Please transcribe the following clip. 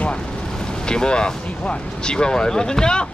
金无啊？鸡块。鸡块我来买。